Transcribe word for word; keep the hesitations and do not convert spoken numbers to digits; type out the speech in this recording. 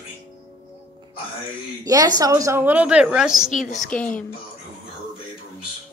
I Yes, I was a little bit rusty this game. About who Herb Abrams.